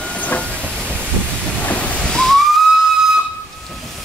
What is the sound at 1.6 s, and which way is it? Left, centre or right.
Ocean, left.